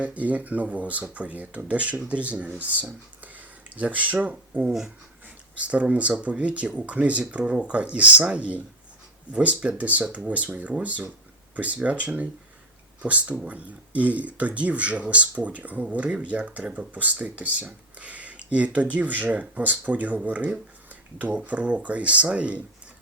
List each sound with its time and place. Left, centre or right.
0.0 s speech: right
3.2 s a sound: right
5.5 s speech: right